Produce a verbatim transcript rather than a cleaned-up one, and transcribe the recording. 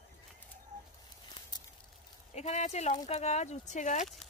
এখানে আছে লঙ্কা গাছ, উচ্ছে গাছ।